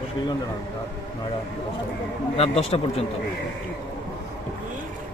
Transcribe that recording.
24 ঘন্টা না, রাত 9টা 10টা পর্যন্ত। রাত 10টা পর্যন্ত।